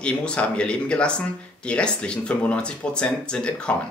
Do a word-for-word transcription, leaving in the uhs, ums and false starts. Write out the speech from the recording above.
Emus haben ihr Leben gelassen, die restlichen fünfundneunzig Prozent sind entkommen.